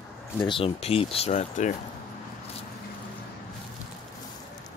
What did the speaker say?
There's some peeps right there.